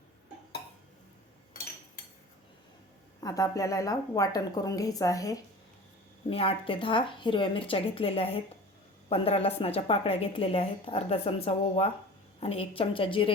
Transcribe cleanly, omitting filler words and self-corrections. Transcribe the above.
आता आपल्याला याला वाटण करून घ्यायचं आहे. मी 8 ते 10 हिरव्या मिरच्या घेतलेल्या आहेत, 15 लसणाच्या पाकळ्या घेतलेल्या आहेत, अर्धा चमचा ओवा आणि 1 चमचा जिरे.